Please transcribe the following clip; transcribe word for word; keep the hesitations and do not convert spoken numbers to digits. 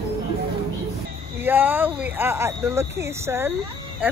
Y'all, we are at the location.